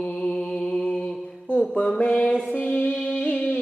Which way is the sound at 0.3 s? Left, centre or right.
Centre.